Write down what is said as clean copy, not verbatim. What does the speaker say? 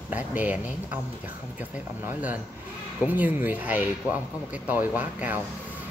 Đã đè nén ông và không cho phép ông nói lên, cũng như người thầy của ông có một cái tôi quá cao.